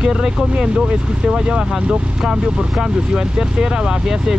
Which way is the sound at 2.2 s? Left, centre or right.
Centre.